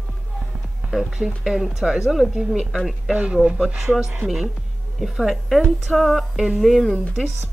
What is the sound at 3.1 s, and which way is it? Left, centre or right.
Speech, right.